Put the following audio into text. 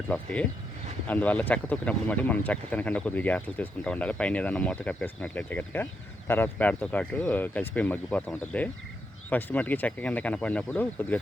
వస్తాయి. అందువల్ల చెక్క తొక్కినప్పుడు మరి మనం చెక్క తినకుండా కొద్దిగా జాగ్రత్తలు తీసుకుంటూ ఉండాలి. పైన ఏదైనా మూత కప్పేసుకున్నట్లయితే కనుక తర్వాత పేడతో పాటు కలిసిపోయి మగ్గిపోతూ ఉంటుంది. ఫస్ట్ మటుకి చెక్క కింద కనపడినప్పుడు కొద్దిగా.